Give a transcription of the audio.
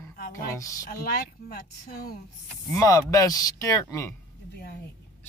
I like my tunes. Mom, that scared me. You'll be all right.